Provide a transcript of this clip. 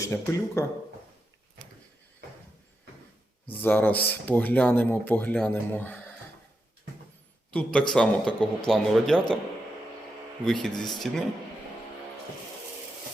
Пилюка. Зараз поглянемо, поглянемо. Тут так само такого плану радіатор. Вихід зі стіни.